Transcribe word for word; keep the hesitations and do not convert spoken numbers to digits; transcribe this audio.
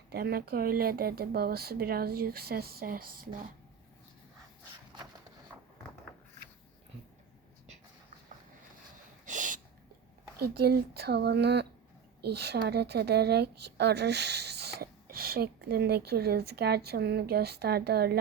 Demek öyle, dedi babası biraz yüksek sesle. Şşt! İdil tavanı işaret ederek arı şeklindeki rüzgar çanını gösterdi. Arılar.